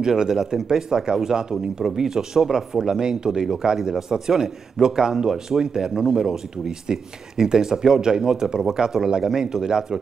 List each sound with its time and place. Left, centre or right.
0.0 s speech: centre